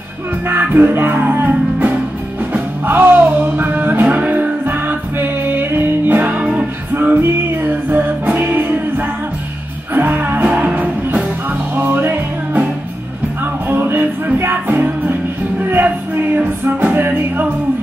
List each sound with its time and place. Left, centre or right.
0.5 s music: right
10.5 s music: right
11.7 s music: right
13.7 s music: right